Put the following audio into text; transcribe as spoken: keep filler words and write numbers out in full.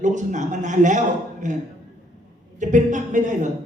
ลงสนามมานานแล้ว จะเป็นบ้างไม่ได้เหรอ?